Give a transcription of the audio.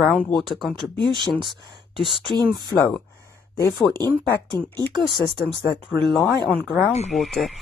Groundwater contributions to streamflow, therefore impacting ecosystems that rely on groundwater.